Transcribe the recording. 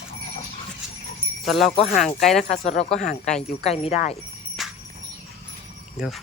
ส่วนเราก็ห่างไกลนะคะ ส่วนเราก็ห่างไกลอยู่ใกล้ไม่ได้ เดี๋ยว